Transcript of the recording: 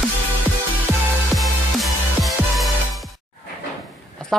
अस्सलाम।